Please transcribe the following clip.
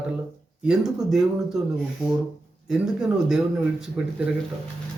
ఎందుకు దేవునితో నువ్వు పోరు? ఎందుకు నువ్వు దేవుని విడిచిపెట్టి తిరగటం?